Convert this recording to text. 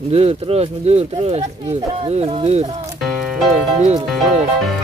Mundur terus, mundur terus, mundur, mundur, mundur. Terus, mundur, terus.